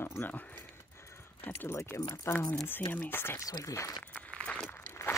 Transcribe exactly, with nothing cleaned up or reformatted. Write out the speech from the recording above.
I don't know. I have to look at my phone and see how many steps we did.